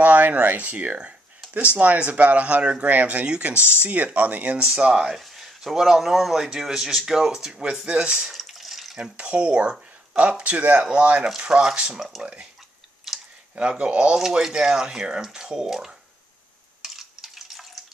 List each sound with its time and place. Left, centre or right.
0.0 s speech: right
4.6 s speech: centre
5.2 s speech: centre
8.3 s a sound: centre
9.1 s speech: right
11.2 s speech: centre
13.1 s typing: centre
13.6 s speech: right
14.1 s speech: centre
16.8 s stir: centre